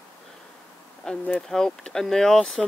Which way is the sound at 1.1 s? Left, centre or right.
Centre.